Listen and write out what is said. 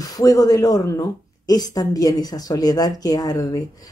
Fuego del horno es también esa soledad que arde.